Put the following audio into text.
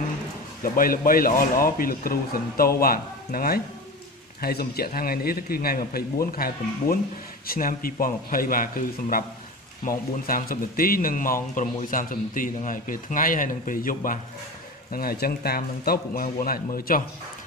ល្បីល្បីល្អល្អពីលោកគ្រូសន្តោបាទហ្នឹងហើយ។ ហើយសូមបញ្ជាក់ថាថ្ងៃនេះគឺថ្ងៃ24ខែ9ឆ្នាំ2020បាទ គឺសម្រាប់ម៉ោង4:30នាទីនិងម៉ោង6:30នាទីហ្នឹងហើយ ពេលថ្ងៃហើយនិងពេលយប់បាទហ្នឹងហើយ។ អញ្ចឹងតាមហ្នឹងទៅពុកម៉ែបងប្អូនអាចមើលចុះ។